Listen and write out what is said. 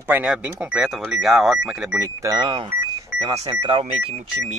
O painel é bem completo, eu vou ligar, ó como é que ele é bonitão. Tem uma central meio que multimídia.